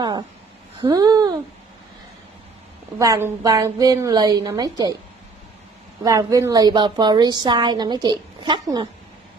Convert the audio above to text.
Vàng vàng viên lì nè mấy chị. Vàng viên lì và free size nè mấy chị, khắc nè.